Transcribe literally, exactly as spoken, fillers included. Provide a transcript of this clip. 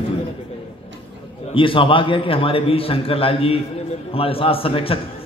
ये सौभाग्य है कि हमारे बीच शंकर लाल जी हमारे साथ संरक्षक।